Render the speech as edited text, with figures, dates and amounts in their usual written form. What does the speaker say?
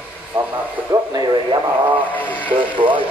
On that forgotten era Yamaha, his first ride.